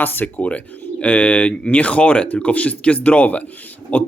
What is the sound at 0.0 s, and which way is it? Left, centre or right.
Speech, left.